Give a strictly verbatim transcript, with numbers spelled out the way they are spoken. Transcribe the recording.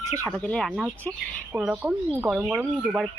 সাদা তেলে রান্না হচ্ছে, কোনো রকম গরম গরম দুবার।